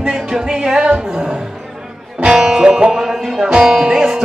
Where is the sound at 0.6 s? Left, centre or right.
Centre.